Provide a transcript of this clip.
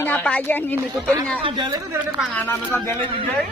Payah ini putihnya. Sandale itu dari panganan, sandale benda.